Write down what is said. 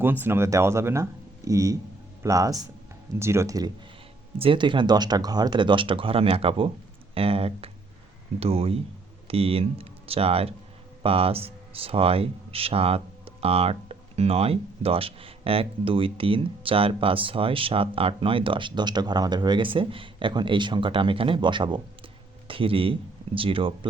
গুণ চিহ্ন আমাদের দেওয়া যাবে না। ই প্লাস 03। যেহেতু এখানে 10টা ঘর, তাহলে 10টা ঘর আমি আঁকাবো। 1 2 3 4 5 6 7 8 9 10। 1 2 3 4 5 6 7 8 9 10। 10টা ঘর আমাদের হয়ে গেছে। এখন এই সংখ্যাটা আমি এখানে বসাবো, 3 0।